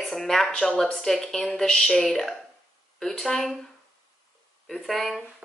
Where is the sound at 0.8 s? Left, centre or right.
Centre.